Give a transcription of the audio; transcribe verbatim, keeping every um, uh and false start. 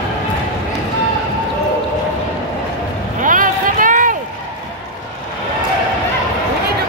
Oh, come on! We need to